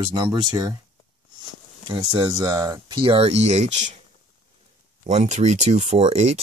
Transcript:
There's numbers here, and it says PREH 13248.